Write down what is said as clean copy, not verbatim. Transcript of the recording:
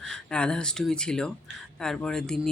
রাধাষ্টমী ছিল, তারপরের দিন।